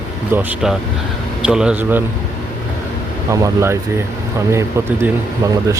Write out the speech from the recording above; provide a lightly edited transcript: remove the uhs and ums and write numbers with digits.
10টা চলে আসবেন আমার লাইভে। আমি প্রতিদিন বাংলাদেশ।